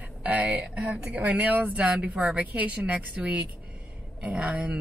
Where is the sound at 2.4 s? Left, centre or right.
Right.